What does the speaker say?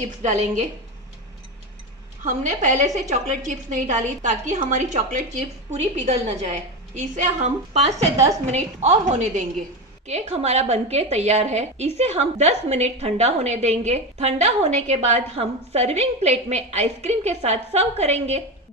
Chips डालेंगे। हमने पहले से चॉकलेट चिप्स नहीं डाली ताकि हमारी चॉकलेट चिप्स पूरी पिघल न जाए। इसे हम 5 से 10 मिनट और होने देंगे। केक हमारा बनके तैयार है। इसे हम 10 मिनट ठंडा होने देंगे। ठंडा होने के बाद हम सर्विंग प्लेट में आइसक्रीम के साथ सर्व करेंगे।